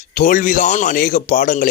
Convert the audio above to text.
தோல்விதான் அநேக பாடங்களை.